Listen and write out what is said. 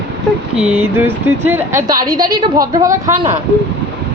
তো কি দুষ্টু ছেলে, দাঁড়িয়ে দাঁড়িয়ে একটু ভদ্রভাবে খা না।